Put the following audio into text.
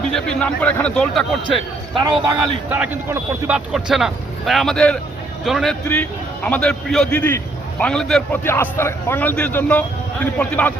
বিজেপির নাম করে এখানে দলটা করছে, তারাও বাঙালি, তারা কিন্তু কোনো প্রতিবাদ করছে না। তাই আমাদের জননেত্রী, আমাদের প্রিয় দিদি বাঙালিদের প্রতি আস্থা, বাঙালিদের জন্য তিনি প্রতিবাদ।